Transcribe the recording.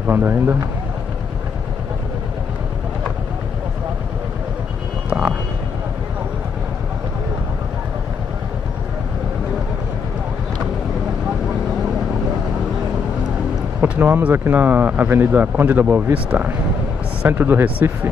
Gravando ainda. Tá. Continuamos aqui na Avenida Conde da Boa Vista, centro do Recife.